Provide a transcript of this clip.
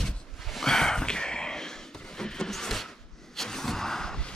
Okay.